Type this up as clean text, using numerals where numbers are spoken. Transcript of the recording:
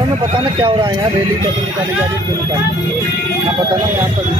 बताना क्या हो रहा है यहाँ, रैली कैसे निकाली जा रही है, क्यों निकाली? हाँ बताना, मैं आपका।